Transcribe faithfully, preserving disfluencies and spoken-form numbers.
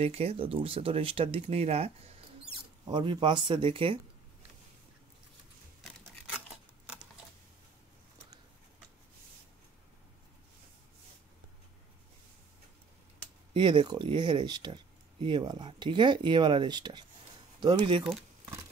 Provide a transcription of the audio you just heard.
देखे तो दूर से तो रजिस्टर दिख नहीं रहा है, और भी पास से देखे। ये देखो, ये है रजिस्टर, ये वाला, ठीक है, ये वाला रजिस्टर। तो अभी देखो।